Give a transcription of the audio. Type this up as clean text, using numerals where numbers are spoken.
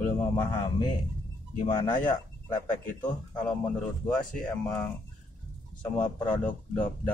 Belum memahami gimana ya lepek itu. Kalau menurut gua sih emang semua produk.